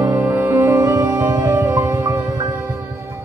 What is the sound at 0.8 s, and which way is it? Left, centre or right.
Music, right.